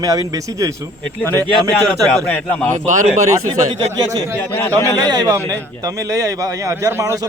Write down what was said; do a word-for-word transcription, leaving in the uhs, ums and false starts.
અમે આવીને બેસી જઈશું અને એટલી જગ્યા ત્યાં અમે ચર્ચા નથી. આપણે એટલા માણસો છે. બહાર ઉભા રહીશું. આટલી બધી જગ્યા છે, તમે લઈ આવ્યા અમને, તમે લઈ આવ્યા, અહીંયા હજાર માણસો.